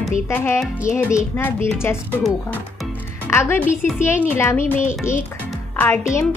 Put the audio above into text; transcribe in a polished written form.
देता है, यह देखना दिलचस्प होगा। अगर बीसीसीआई नीलामी में एक आरटीएम।